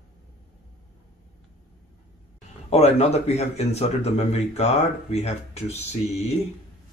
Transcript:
Alright, now that we have inserted the memory card, we have to see.